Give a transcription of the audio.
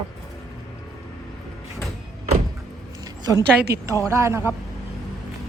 สนใจติดต่อได้นะครับ